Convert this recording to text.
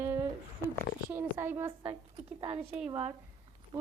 Şu küçük şeyini saymazsak iki tane şey var.